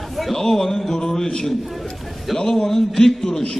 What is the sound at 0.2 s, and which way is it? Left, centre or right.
Speech, centre.